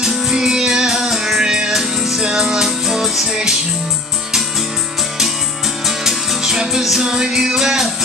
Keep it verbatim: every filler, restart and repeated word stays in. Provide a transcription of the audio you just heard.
Disappear in teleportation. Trapezoid U F.